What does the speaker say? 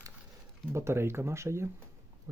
Батарейка наша є.